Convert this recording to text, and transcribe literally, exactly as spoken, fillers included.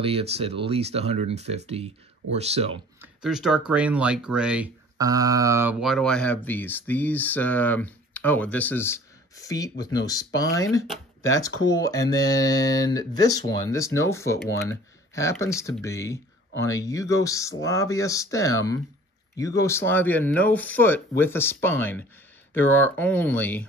It's at least a hundred and fifty or so. There's dark gray and light gray. Uh, why do I have these? These, um, oh, this is feet with no spine. That's cool. And then this one, this no foot one, happens to be on a Yugoslavia stem, Yugoslavia no foot with a spine. There are only